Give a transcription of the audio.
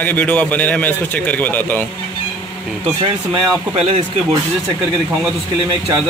आगे वीडियो आप बने रहे, मैं इसको चेक करके बताता हूँ। तो फ्रेंड्स मैं आपको पहले इसके वोल्टेज चेक करके दिखाऊंगा, तो उसके लिए मैं एक चार्जर।